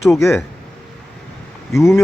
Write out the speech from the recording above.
쪽에 유명.